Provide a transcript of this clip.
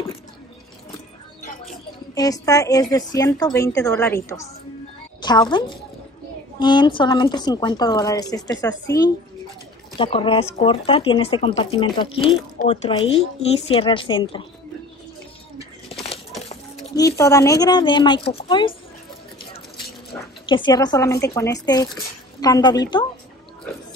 Esta es de 120 dolaritos. Calvin en solamente 50 dólares. Este es así. La correa es corta, tiene este compartimento aquí, otro ahí y cierra el centro. Y toda negra de Michael Kors, que cierra solamente con este candadito.